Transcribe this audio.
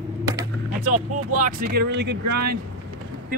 It's all pool blocks, so you get a really good grind.